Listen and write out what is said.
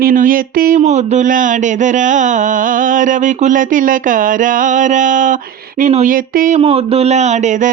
నిన్ను ఎత్తి ముద్దులాడెదరా, రవికుల తిలకారారా, నిన్ను ఎత్తి ముద్దులాడెదరా.